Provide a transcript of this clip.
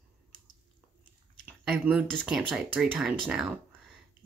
I've moved this campsite 3 times now.